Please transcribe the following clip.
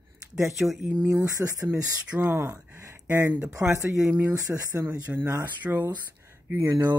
that your immune system is strong. And the parts of your immune system is your nostrils, your nose.